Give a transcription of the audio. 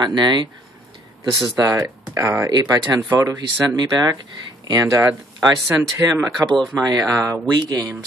Matinee. This is the 8x10 photo he sent me back, and I sent him a couple of my Wii games.